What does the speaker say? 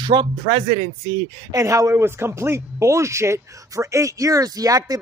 Trump presidency and how it was complete bullshit for 8 years. He acted